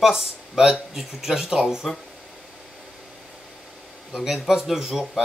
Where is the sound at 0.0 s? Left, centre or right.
Centre.